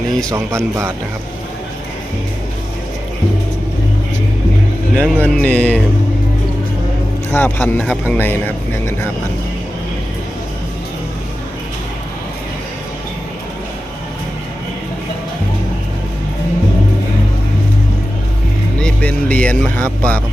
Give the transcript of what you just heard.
นี้2,000 บาทนะครับ เนื้อเงินนี่5,000นะครับข้างในนะครับเนื้อเงิน5,000นี่เป็นเหรียญมหาปราบ